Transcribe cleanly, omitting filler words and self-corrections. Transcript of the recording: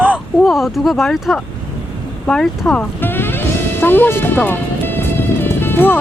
우와, 누가 말타. 짱 멋있다. 우와.